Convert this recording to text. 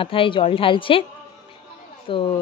মাথায় জল ঢালছে। তো।